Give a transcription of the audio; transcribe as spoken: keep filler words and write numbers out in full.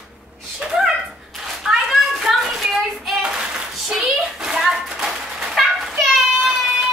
She got, I got gummy bears and she got cupcakes.